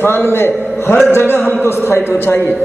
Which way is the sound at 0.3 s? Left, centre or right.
Left.